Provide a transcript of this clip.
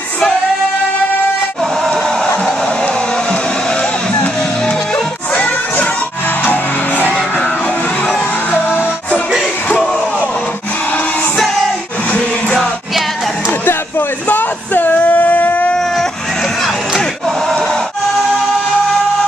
That boy's monster!